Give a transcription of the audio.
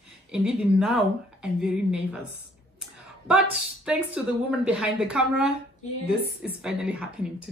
And even now, I'm very nervous. But thanks to the woman behind the camera, this is finally happening.